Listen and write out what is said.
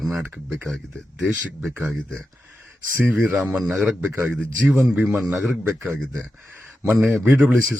ಕರ್ನಾಟಕಕ್ಕೆ ಬೇಕಾಗಿದೆ, ದೇಶಕ್ಕೆ ಬೇಕಾಗಿದೆ, CV Raman ನಗರಕ್ಕೆ ಬೇಕಾಗಿದೆ, ಜೀವನ್ ಭೀಮನ್ ನಗರಕ್ಕೆ ಬೇಕಾಗಿದೆ. ಮೊನ್ನೆ BWC.